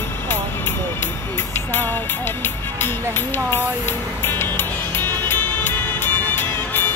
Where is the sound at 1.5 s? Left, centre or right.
Left.